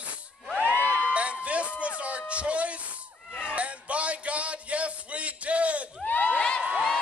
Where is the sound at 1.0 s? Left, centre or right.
Right.